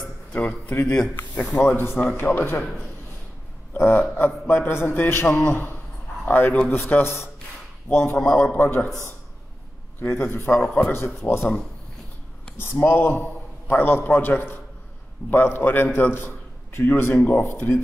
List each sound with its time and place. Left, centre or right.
0.0 s a sound: left
0.8 s a man's voice: centre
1.1 s a man's voice: left
3.7 s a man's voice: left
8.2 s a man's voice: centre
8.5 s a man's voice: left
10.0 s a man's voice: left
10.6 s a man's voice: centre
12.5 s a man's voice: left